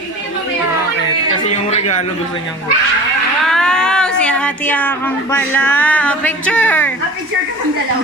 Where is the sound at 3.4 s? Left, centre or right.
Centre.